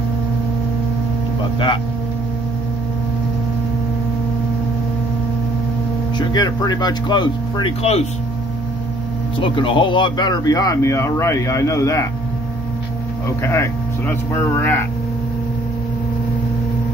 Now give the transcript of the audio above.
About that. Should get it pretty much close, pretty close. It's looking a whole lot better behind me already, I know that. Okay, so that's where we're at.